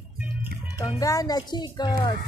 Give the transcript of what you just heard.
Con ganas, chicos.